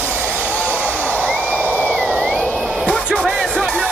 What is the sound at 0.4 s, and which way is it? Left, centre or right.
Hair dryer, left.